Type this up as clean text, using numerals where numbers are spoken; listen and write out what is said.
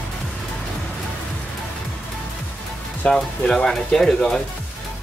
Xong, vậy là các bạn đã chế được rồi.